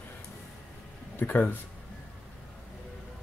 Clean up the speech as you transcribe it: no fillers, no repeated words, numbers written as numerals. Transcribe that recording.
Because.